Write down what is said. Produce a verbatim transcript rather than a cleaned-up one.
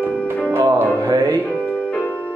Ó, Ré.